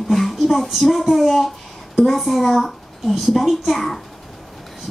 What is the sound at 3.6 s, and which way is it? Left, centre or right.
Speech, centre.